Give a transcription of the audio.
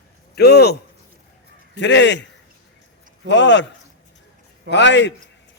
2, 3, 4, 5।